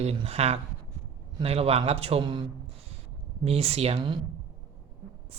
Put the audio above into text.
หากในระหว่างรับชมมีเสียง